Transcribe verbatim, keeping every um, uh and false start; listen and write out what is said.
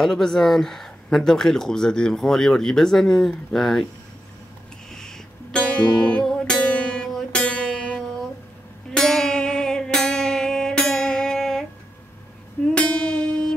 الو بزن. من دیدم خیلی خوب زدی، می‌خوام حالا یه بار دیگه بزنی و دو دو دو ره ره ره می.